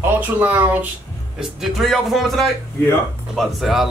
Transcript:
Ultra Lounge. Is the three y'all performing tonight? Yeah. I'm about to say, I